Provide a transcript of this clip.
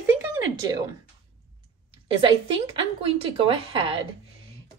I think I'm going to do is I think I'm going to go ahead